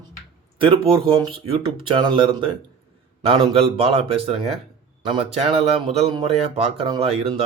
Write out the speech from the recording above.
Tiruppur Holmes YouTube சேனல்லேருந்து நான் உங்கள் பாலா பேசுகிறேங்க. நம்ம சேனலை முதல் முறையாக பார்க்குறவங்களா இருந்தால்.